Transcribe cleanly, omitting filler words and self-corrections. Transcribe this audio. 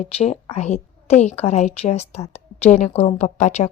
जे आहेत ते करायचे असतात, जेणेकरून बाप्पाच्या.